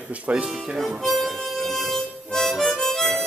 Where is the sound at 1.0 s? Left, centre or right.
Centre.